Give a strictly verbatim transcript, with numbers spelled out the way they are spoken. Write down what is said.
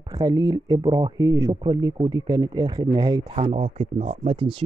خليل إبراهيم. شكرا لكم، دي كانت آخر نهاية حلقتنا. ما تنسوش.